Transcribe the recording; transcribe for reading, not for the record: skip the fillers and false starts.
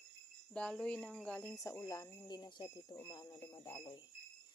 Daloy ng galing sa ulan, hindi na siya dito umaano dumadaloy.